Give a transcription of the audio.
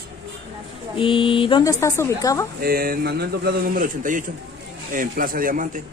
¿Y dónde estás ubicado? En Manuel Doblado número 88, en Plaza Diamante.